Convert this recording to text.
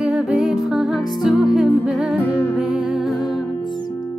Gebet fragst du himmelwärts.